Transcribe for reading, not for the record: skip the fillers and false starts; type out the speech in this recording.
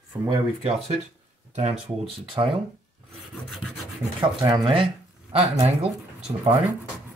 From where we've gutted down towards the tail, and cut down there at an angle to the bone.